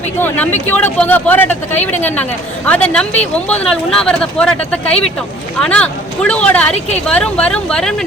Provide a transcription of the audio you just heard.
நம்பிக்கையோட போங்க, போராட்டத்தை கைவிடுங்கன்னாங்க. அதை நம்பி 9 நாள் உண்ணாவிரத போராட்டத்தை கைவிட்டோம். ஆனா குழுவோட அறிக்கை வரும் வரும் வரும்னு.